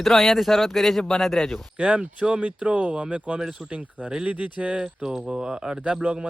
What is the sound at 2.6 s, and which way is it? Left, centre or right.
Speech, right.